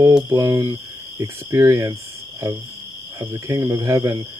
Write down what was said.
Full-blown experience of the Kingdom of Heaven.